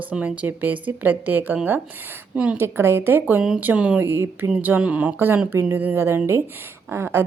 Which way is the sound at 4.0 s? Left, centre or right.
Right.